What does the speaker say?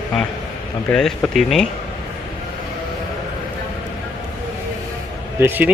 Nah, tampilannya seperti ini. Di sini.